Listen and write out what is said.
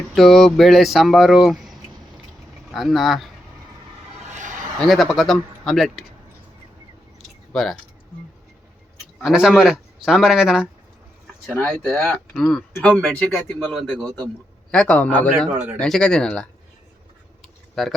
ಹಿಟ್ಟು, ಬೇಳೆ ಸಾಂಬಾರು, ಅನ್ನ. ಹೆಂಗೈತಪ್ಪ ಗೌತಮ್ ಆಮ್ಲೆಟ್? ಬರ ಅನ್ನ ಸಾಂಬಾರು. ಸಾಂಬಾರು ಹೆಂಗೈತಣ್ಣ? ಚೆನ್ನಾಗೈತೆ. ಅವ್ ಮೆಣಸಿನ್ಕಾಯಿ ತಿಂಬಲ್ವಂತೆ ಗೌತಮ್. ಯಾಕ? ಆಮ್ಲೆಟ್ ಒಳಗಡೆ. ಮೆಣಸಿನ್ಕಾಯಿ ತಿನ್ನಲ್ಲ. ತರಕಾರಿ.